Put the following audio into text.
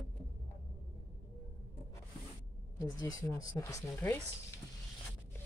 Здесь у нас написано Grace.